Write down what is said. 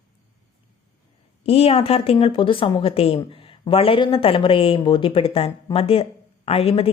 ഈ യാഥാർത്ഥ്യങ്ങൾ പൊതുസമൂഹത്തെയും വളരുന്ന തലമുറയെയും ബോധ്യപ്പെടുത്താൻ മദ്യ അഴിമതി.